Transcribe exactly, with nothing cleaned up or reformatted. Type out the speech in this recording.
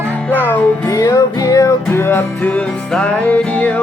เหล้าเพียวเพียวเกือบถึงสายเดียว